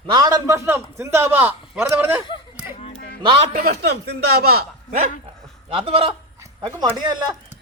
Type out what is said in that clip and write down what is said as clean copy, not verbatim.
നാടൻ ഭക്ഷണം സിന്ദാബാ. പറഞ്ഞ പറഞ്ഞ നാട്ടുഭക്ഷണം സിന്ദാബാ. അത് പറ, അതൊക്കെ മടിയല്ല.